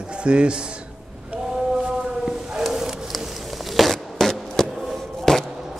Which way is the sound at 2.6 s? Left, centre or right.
Centre.